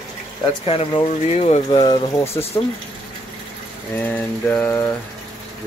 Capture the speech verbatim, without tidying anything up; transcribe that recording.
That's kind of an overview of uh, the whole system, and uh,